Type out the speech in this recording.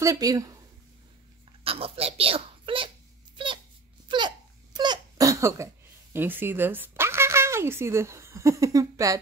Flip you. I'm gonna flip you. Flip, flip, flip, flip. Okay. And you see this? You see the patch.